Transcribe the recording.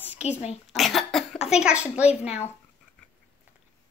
Excuse me. I think I should leave now.